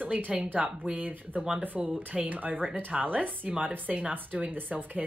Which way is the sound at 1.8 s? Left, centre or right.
Right.